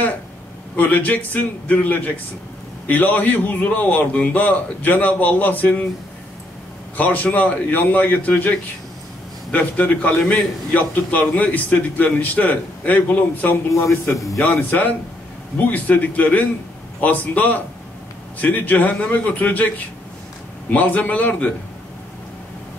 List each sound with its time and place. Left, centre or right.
0.7 s a man's voice: left
7.0 s a man's voice: left
13.7 s speech: left
15.5 s a man's voice: left
20.7 s a man's voice: left